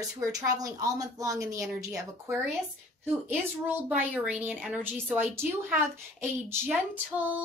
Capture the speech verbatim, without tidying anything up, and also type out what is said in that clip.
Who are traveling all month long in the energy of Aquarius, who is ruled by Uranian energy. So I do have a gentle